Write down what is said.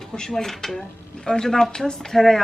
Hoşuma gitti. Önce ne yapacağız? Tereyağı.